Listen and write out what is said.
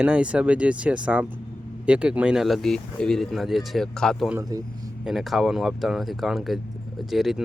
એના હિસાબે જે છે સાપ એક એક મહિના લગી એવી રીતના જે છે ખાતો નથી, એને ખાવાનું આપતા નથી, કારણ કે જે રીતના.